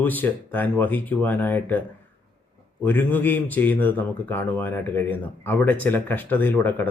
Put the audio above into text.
ക്രൂശ് താൻ വഹിക്കുവാനായിട്ട് ഒരുങ്ങുകയും ചെയ്യുന്നത് നമുക്ക് കാണുവാനായിട്ട് കഴിയുന്നു. അവിടെ ചില കഷ്ടതയിലൂടെ കടന്നു.